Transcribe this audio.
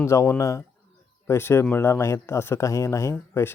जाऊन पैसे मिळणार नाहीत असं काही नाही. पैसे.